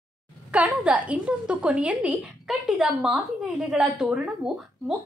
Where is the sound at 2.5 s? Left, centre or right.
Centre.